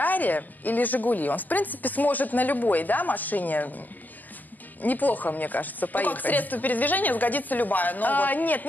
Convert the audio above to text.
Феррари или «Жигули». Он, в принципе, сможет на любой, да, машине. Неплохо, мне кажется, поехать. Ну, как средство передвижения сгодится любая. Но вот... Нет,